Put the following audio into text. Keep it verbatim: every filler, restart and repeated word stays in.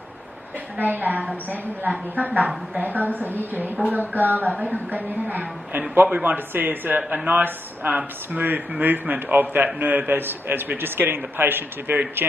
Ở đây là mình sẽ làm biện pháp động để coi cái sự di chuyển của gân cơ và với thần kinh như thế nào. And what we want to see is a, a nice um, smooth movement of that nerve as, as we're just getting the patient to very gently.